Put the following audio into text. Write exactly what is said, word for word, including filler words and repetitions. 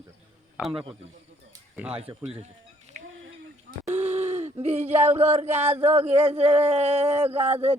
আমরা প্রতিবেশী। হ্যাঁ, আইসে পুলিশ আইসে। বিশাল ঘর গাছও গেছে, গাছে।